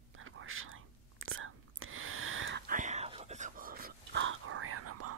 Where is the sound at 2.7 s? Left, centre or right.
Right.